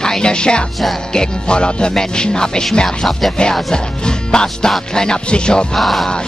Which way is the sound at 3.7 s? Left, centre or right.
Centre.